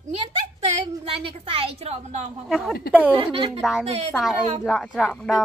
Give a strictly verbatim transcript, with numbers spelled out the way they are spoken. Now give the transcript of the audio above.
មានតិចទេ មិនដែលមានខ្សែអីច្រកម្ដងផង ទេ មានដែរមានខ្សែអីលក់ច្រកម្ដង។